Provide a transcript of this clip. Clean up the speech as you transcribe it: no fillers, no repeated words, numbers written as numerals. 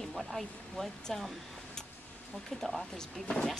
What could the author's big message?